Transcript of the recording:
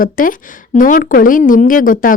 ನೋಡ್ಕೊಳ್ಳಿ, ನಿಮಗೆ ಗೊತ್ತಾಗುತ್ತೆ.